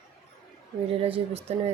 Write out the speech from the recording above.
వీడియోలో చూపిస్తున్న.